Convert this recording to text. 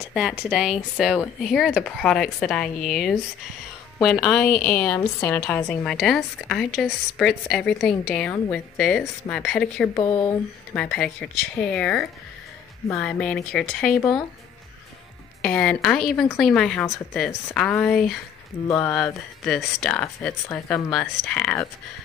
To that today. So here are the products that I use. When I am sanitizing my desk, I just spritz everything down with this, my pedicure bowl, my pedicure chair, my manicure table, and I even clean my house with this. I love this stuff. It's like a must-have.